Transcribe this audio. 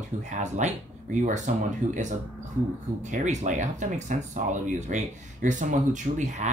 Who has light, or you are someone who is who carries light. I hope that makes sense to all of you, right? You're someone who truly has.